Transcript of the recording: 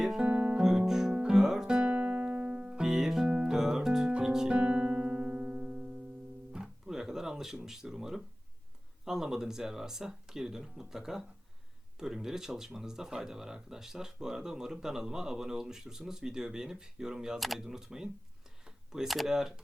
3, 4, 1, 4, 2. Buraya kadar anlaşılmıştır umarım. Anlamadığınız yer varsa geri dönüp mutlaka bölümleri çalışmanızda fayda var arkadaşlar. Bu arada umarım kanalıma abone olmuştursunuz. Videoyu beğenip yorum yazmayı da unutmayın. Bu eseri eğer